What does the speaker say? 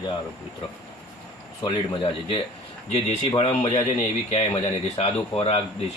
મજા આવે મિત્રો, સોલિડ મજા છે. જે દેશી ભાણામાં મજા છે ને એવી ક્યાંય મજા નથી. સાદો ખોરાક, દેશી.